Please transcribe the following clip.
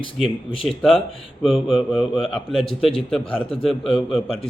Game विशेषतः आपल्या जिथं जिथं भारताचं.